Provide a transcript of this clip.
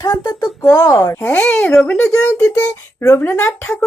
তো কর। হ্যাঁ, রবীন্দ্র জয়ন্তীতে রবীন্দ্রনাথ ঠাকুর।